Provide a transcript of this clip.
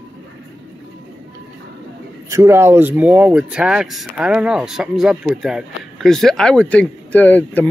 $2 more with tax. I don't know. Something's up with that. Because I would think the